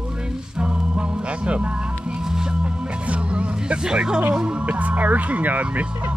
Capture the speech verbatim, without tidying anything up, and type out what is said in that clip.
Back up. It's like, it's arcing on me.